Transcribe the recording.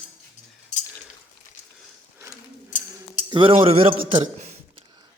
இவரும் ஒரு வீரபத்தர்.